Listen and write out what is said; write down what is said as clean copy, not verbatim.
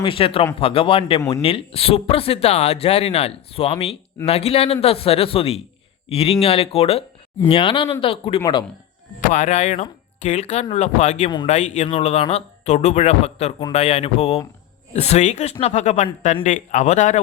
ക്ഷേത്രം ഭഗവാന്റെ മുന്നിൽ സുപ്രസിദ്ധ ആചാര്യനാൽ സ്വാമി നകിലാനന്ദ സരസ്വതി ഇരിങ്ങാലക്കോട് ജ്ഞാനാനന്ദ കുടിമഠം പാരായണം കേൾക്കാനുള്ള ഭാഗ്യമുണ്ടായി എന്നുള്ളതാണ് തൊടുപുഴ ഭക്തർക്കുണ്ടായ അനുഭവം. ശ്രീകൃഷ്ണ ഭഗവാൻ തന്റെ അവതാര